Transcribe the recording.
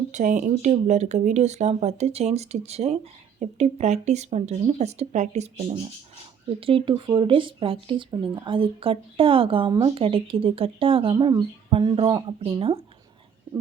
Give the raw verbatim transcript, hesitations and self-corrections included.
Chain யூடியூப்பில் இருக்க வீடியோஸ்லாம் பார்த்து செயின் ஸ்டிச்சு எப்படி ப்ராக்டிஸ் பண்ணுறதுன்னு ஃபஸ்ட்டு ப்ராக்டிஸ் பண்ணுங்கள். ஒரு three to four days practice பண்ணுங்கள். அது கட் ஆகாமல் கிடைக்கிது, கட் ஆகாமல் நம்ம பண்ணுறோம் அப்படின்னா.